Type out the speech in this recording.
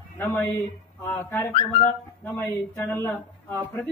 ನಮ್ಮ ಈ ಕಾರ್ಯಕ್ರಮದ, ನಮ್ಮ ಈ ಚಾನೆಲ್ನ ಪ್ರತಿ.